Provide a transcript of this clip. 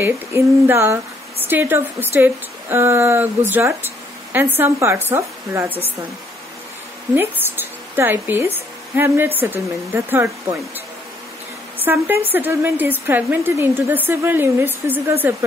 In the state Gujarat and some parts of Rajasthan. Next type is hamlet settlement, the third point. Sometimes settlement is fragmented into the several units. Physical